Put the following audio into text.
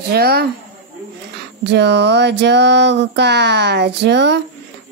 જ, જ જગ કાજ.